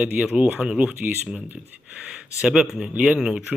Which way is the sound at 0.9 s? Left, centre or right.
Right.